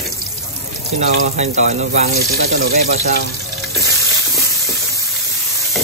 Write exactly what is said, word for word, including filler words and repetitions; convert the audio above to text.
Khi nào hành tỏi nó vàng thì chúng ta cho đậu ve vào xào.